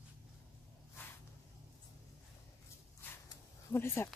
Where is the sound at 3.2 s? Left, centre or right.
Centre.